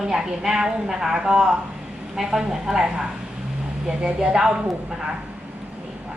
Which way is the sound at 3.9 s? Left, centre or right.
Centre.